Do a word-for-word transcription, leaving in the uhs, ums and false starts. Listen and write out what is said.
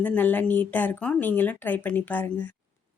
வந்து நல்லா நீட்டாக இருக்கும். நீங்களும் ட்ரை பண்ணி பாருங்கள்.